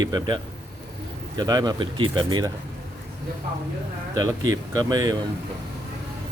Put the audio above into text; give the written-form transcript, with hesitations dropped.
บแบบเนี้ย จะได้มาเป็นกลีบแบบนี้นะครับ แต่ละกลีบก็ไม่